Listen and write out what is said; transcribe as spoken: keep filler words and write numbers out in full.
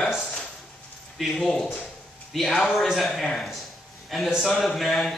Rest? Behold, the hour is at hand, and the Son of Man